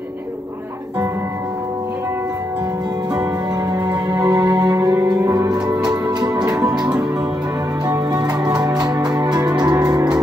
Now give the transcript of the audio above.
(no speech)